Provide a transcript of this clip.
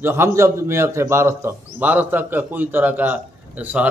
जो हम जब मेयर थे 12 तक का कोई तरह का शहर।